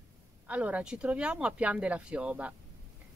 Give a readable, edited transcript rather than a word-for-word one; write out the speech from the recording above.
Allora, ci troviamo a Pian della Fioba.